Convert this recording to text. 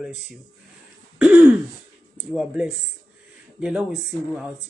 Bless you. You are blessed. The Lord will single out.